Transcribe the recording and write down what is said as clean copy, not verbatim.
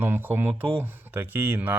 Хомуту такий на.